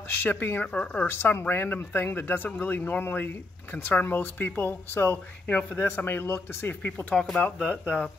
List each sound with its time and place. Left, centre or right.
0.1 s speech: left
5.5 s speech: left
7.2 s speech: left